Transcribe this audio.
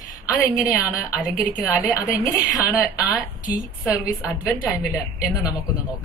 അതെങ്ങനെയാണ് അലങ്കരിക്കുന്നത്, അല്ലെ അതെങ്ങനെയാണ് ആ tea service advent ടൈമിൽ എന്ന് നമുക്കൊന്ന് നോക്കാം.